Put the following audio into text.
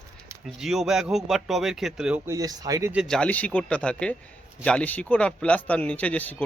Geo bag হোক বা টবের ক্ষেত্রে হোক, এই যে সাইডের যে জালি শিকড়টা থাকে, জালি শিকড় আর প্লাস তার নিচে যে শিকড়।